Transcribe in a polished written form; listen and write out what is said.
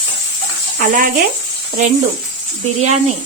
అలాగే 2 బిర్యానీ.